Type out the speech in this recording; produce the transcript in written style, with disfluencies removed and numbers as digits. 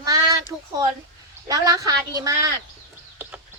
มากทุกคน แล้วราคาดีมาก